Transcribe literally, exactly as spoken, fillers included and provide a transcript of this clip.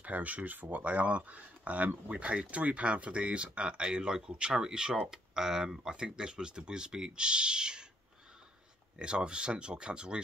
Pair of shoes for what they are. Um, we paid three pounds for these at a local charity shop. Um, I think this was the Wisbech, it's either Sense or Cancer.